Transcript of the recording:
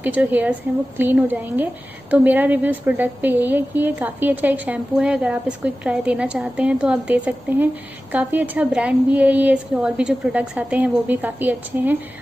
आपके जो हेयर्स हैं वो क्लीन हो जाएंगे। तो मेरा रिव्यू इस प्रोडक्ट पे यही है कि ये काफ़ी अच्छा एक शैम्पू है। अगर आप इसको एक ट्राई देना चाहते हैं तो आप दे सकते हैं। काफ़ी अच्छा ब्रांड भी है ये, इसके और भी जो प्रोडक्ट्स आते हैं वो भी काफ़ी अच्छे हैं।